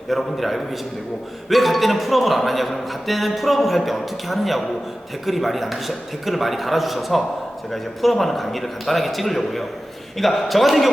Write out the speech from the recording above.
여러분들이 알고 계시면 되고, 왜 갓대는 풀업을 안 하냐, 그러면 갓대는 풀업을 할 때 어떻게 하느냐고 댓글을 많이 달아주셔서 제가 이제 풀업하는 강의를 간단하게 찍으려고 해요. 그러니까 저 같은 경우.